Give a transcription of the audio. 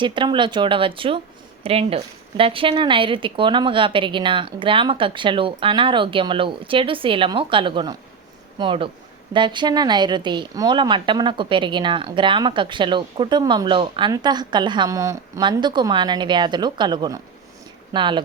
చిత్రంలో చూడవచ్చు. 2. దక్షిణ నైరుతి కోణముగా పెరిగిన గ్రామ కక్షలు, అనారోగ్యములు, చెడు శీలము కలుగును. 3. దక్షిణ నైరుతి మూల మట్టమునకు పెరిగిన గ్రామ కక్షలు, కుటుంబంలో అంతఃకలహము, మందుకు మానని వ్యాధులు కలుగును. 4.